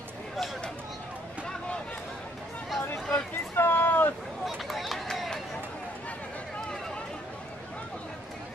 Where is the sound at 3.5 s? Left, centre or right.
Left.